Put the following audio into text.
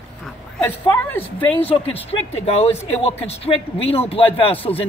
As far as vasoconstrictor goes, it will constrict renal blood vessels in